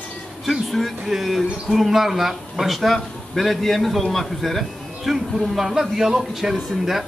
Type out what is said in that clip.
Tüm kurumlarla, başta belediyemiz olmak üzere tüm kurumlarla diyalog içerisinde.